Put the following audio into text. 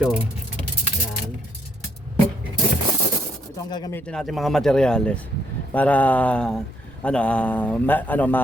Ito. Ayan. Ito ang gagamitin natin mga materyales para.